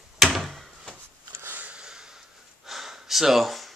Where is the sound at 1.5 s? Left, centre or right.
Right.